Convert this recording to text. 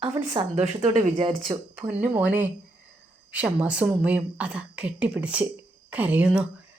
അവൻ സന്തോഷത്തോടെ വിചാരിച്ചു, പൊന്നു മോനെ. ഷമ്മാസും ഉമ്മയും അതാ കെട്ടിപ്പിടിച്ച് കരയുന്നു.